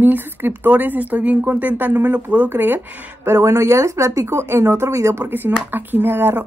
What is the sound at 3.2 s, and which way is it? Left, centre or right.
Speech, right.